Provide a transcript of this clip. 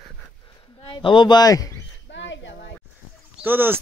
Abo bye. तो दोस्तों।